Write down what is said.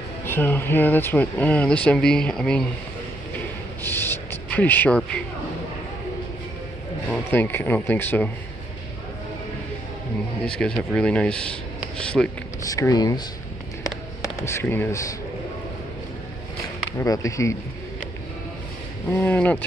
So yeah, that's what this MV, I mean, it's pretty sharp. I don't think so. And these guys have really nice slick screens. The screen is, what about the heat? Yeah, not